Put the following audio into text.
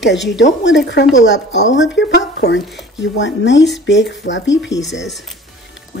Because you don't want to crumble up all of your popcorn. You want nice big fluffy pieces.